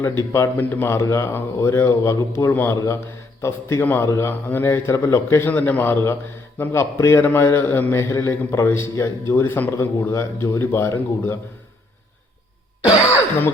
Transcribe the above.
Department മാറുക, ഓരോ വകുപ്പുകൾ മാറുക, തസ്തിക മാറുക, അങ്ങനെ ചിലപ്പോൾ ലൊക്കേഷൻ തന്നെ മാറുക, നമുക്ക് അപ്രിയകരമായ മേഖലയിലേക്കും പ്രവേശിക്കുക, ജോലി സമ്മർദ്ദം കൂടുക, ജോലി ഭാരം കൂടുക. നമുക്ക്.